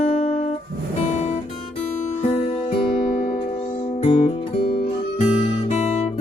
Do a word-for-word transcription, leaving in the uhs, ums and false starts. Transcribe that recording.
(no speech)